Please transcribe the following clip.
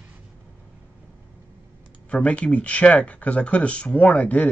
For making me check, because I could have sworn I did